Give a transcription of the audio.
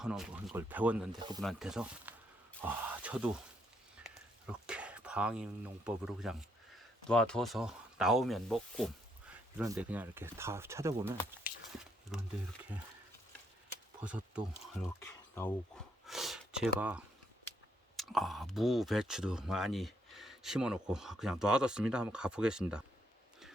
하는 걸 배웠는데 그분한테서 저도 이렇게 방임농법으로 그냥 놔둬서 나오면 먹고 이런데 그냥 이렇게 다 찾아보면 이런데 이렇게 버섯도 이렇게 나오고 제가 무 배추도 많이 심어놓고 그냥 놔뒀습니다. 한번 가보겠습니다.